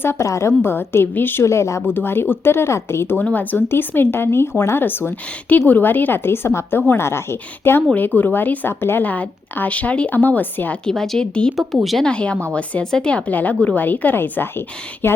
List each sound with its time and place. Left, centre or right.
0.0 s a woman's voice: left
1.5 s speech: left
1.9 s speech: left
3.3 s speech: left
7.9 s speech: left
9.0 s speech: left
10.8 s speech: centre
12.0 s speech: centre; by 15.2 s left